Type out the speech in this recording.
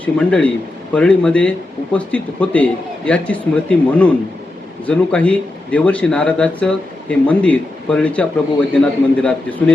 मंडळी परळीमध्ये उपस्थित होते. याची स्मृती म्हणून जणू काही देवर्षी नारदाचं हे मंदिर परळीच्या प्रभू वैद्यनाथ मंदिरात दिसून.